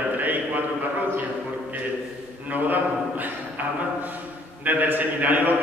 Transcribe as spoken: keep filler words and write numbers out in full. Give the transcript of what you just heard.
Tres y cuatro parroquias, porque no damos a más. Desde el seminario.